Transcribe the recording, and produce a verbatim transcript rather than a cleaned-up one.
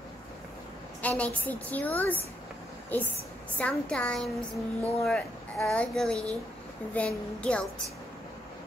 An excuse is sometimes more ugly than guilt.